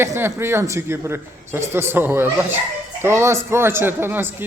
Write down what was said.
Прийомчики застосовує, бач, то лоскоче, то носки.